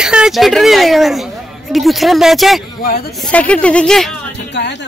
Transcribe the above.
Cheater नहीं देगा मैंने। अभी दूसरा मैच है, सेकंड इनिंग है।